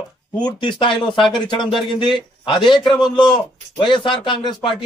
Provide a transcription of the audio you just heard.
పూర్తి స్థాయిలో సహకరించడం జరిగింది. అదే క్రమంలో వైఎస్ఆర్ కాంగ్రెస్ పార్టీ.